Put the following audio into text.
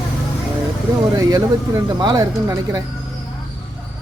எப்படியும் ஒரு 72 மாலை இருக்குன்னு நினைக்கிறேன்.